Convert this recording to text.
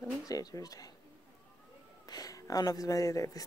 Wednesday or Thursday? I don't know if it's Wednesday or if it's